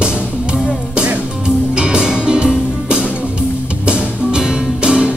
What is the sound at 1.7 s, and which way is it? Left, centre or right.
Music, right.